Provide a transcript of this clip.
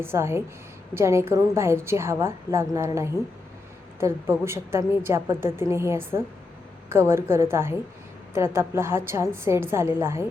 आहे, जेणेकरून बाहेरची हवा लागणार नाही. तर बघू शकता मी ज्या पद्धतीने हे असं कवर करत आहे. तर आता आपला हा छान सेट झालेला आहे.